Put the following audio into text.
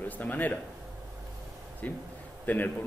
De esta manera, ¿sí? Tener